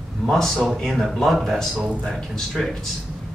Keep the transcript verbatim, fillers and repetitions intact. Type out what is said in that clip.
Muscle in a blood vessel that constricts.